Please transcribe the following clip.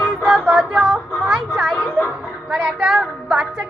Is the birthday of my child. মানে একটা বাচ্চা।